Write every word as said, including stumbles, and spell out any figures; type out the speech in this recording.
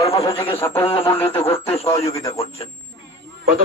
কর্মসূচিকে সাফল্যমণ্ডিত করতে সহযোগিতা করছেন।